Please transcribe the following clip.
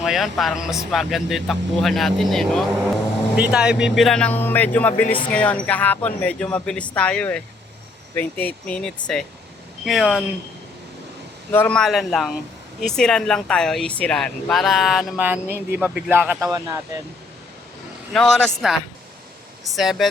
Ngayon, parang mas maganda yung takbuhan natin eh, no? Hindi tayo bibira ng medyo mabilis ngayon. Kahapon, medyo mabilis tayo eh. 28 minutes eh. Ngayon, normalan lang. Easy run lang tayo, easy run. Para naman hindi mabigla katawan natin. No oras na? 7.